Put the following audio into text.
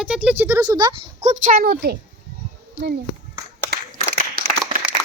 त्याच्यातले चित्रसुद्धा खूप छान होते. धन्यवाद.